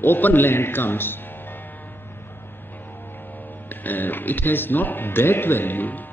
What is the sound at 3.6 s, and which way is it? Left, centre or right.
Speech, left.